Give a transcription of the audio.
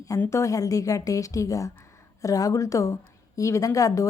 ఎంతో హెల్తీగా టేస్టీగా రాగులతో ఈ విధంగా.